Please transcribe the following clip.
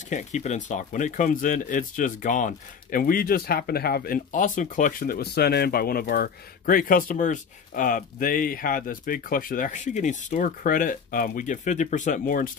Can't keep it in stock. When it comes in, it's just gone. And we just happen to have an awesome collection that was sent in by one of our great customers. They had this big collection. They're actually getting store credit. We get 50% more in